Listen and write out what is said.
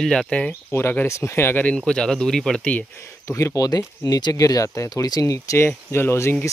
जाते हैं और अगर इसमें अगर इनको ज़्यादा दूरी पड़ती है तो फिर पौधे नीचे गिर जाते हैं। थोड़ी सी नीचे जो लॉजिंग की।